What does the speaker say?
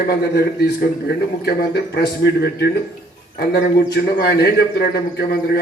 ముఖ్యమంత్రి దగ్గర తీసుకొని పోయిండు. ముఖ్యమంత్రి ప్రెస్ మీట్ పెట్టిండు. అందరం కూర్చున్నాం. ఆయన ఏం చెప్తున్నారంటే ముఖ్యమంత్రి.